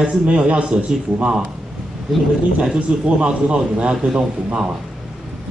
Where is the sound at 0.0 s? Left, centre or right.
Right.